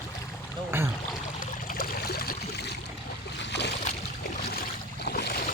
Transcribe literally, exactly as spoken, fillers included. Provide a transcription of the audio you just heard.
No.